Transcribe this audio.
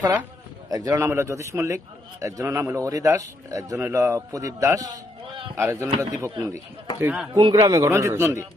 একজনের নাম হলো জ্যোতিষ মল্লিক, একজনের নাম হলো হরি দাস, একজন হলো প্রদীপ দাস, আর একজন হলো দীপক নন্দী। কোন গ্রামে ঘটনা? রঞ্জিত নন্দী।